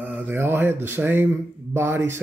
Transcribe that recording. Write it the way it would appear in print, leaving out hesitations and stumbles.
They all had the same body.